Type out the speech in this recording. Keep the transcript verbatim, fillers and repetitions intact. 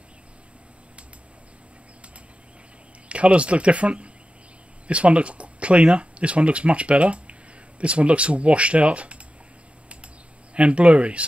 Colours look different. This one looks cleaner. This one looks much better. This one looks all washed out and blurry.